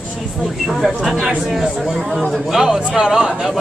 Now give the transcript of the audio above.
No, it's not on. That